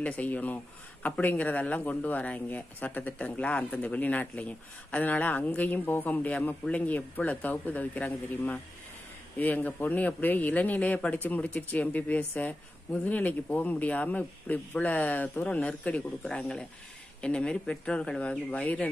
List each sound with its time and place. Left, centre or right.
0.0 s speech: left